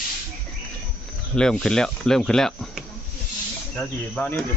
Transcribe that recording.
เริ่มขึ้นแล้ว เริ่มขึ้นแล้ว เดี๋ยวสิบ่าวนิวสิ